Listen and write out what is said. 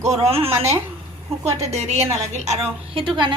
গৰম মানে শুকুৱাতে দেৰিয়ে নালাগিল আৰু সেইটো কাৰণে।